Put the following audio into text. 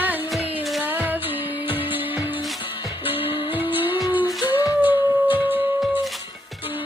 We love you. Ooh.